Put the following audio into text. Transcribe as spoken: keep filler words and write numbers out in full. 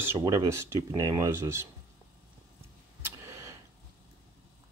Or whatever the stupid name was, is.